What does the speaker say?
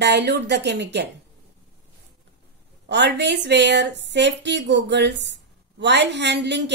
Dilute the chemical. Always wear safety goggles while handling.